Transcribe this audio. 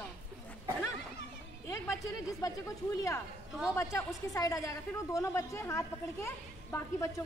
है ना। एक बच्चे ने जिस बच्चे को छू लिया तो वो बच्चा उसकी साइड आ जाएगा, फिर वो दोनों बच्चे हाथ पकड़ के बाकी बच्चों।